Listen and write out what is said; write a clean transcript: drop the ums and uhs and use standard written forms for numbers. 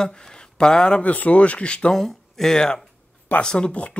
para pessoas que estão passando por